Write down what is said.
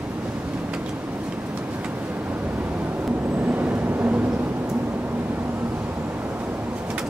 (no speech)